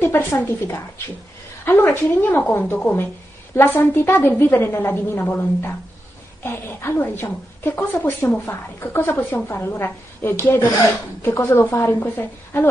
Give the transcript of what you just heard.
Per santificarci. Allora ci rendiamo conto come la santità del vivere nella divina volontà. Allora diciamo, che cosa possiamo fare? Che cosa possiamo fare? Allora chiedermi che cosa devo fare in questa... Allora,